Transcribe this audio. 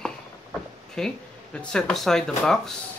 Okay, let's set aside the box.